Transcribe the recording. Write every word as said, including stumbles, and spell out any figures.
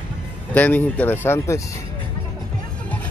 Tenis interesantes.